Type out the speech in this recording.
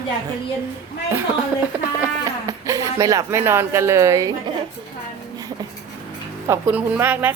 อยากจะเรียนไม่นอนเลยค่ะ ไม่หลับไม่นอนกันเลย มาจากสุพรรณ ขอบคุณคุณมากนะ